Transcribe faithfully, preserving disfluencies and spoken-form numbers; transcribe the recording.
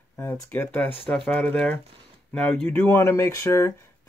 Let's get that stuff out of there. Now you do want to make sure